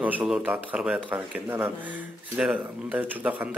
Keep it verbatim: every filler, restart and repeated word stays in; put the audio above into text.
Ошолорду аткарбай аткан экен да. Анан сиздер мындай учурда кандай?